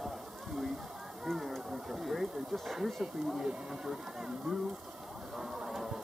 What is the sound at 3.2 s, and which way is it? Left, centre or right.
Speech, centre.